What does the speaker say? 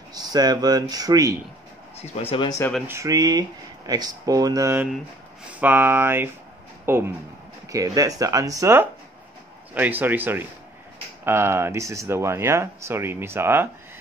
6.773 6.773 exponent 5 ohm. Okay, that's the answer. Oh, sorry. This is the one, yeah. Sorry, miss out.